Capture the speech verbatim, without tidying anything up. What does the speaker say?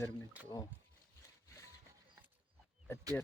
મિત્રો, અત્યારે.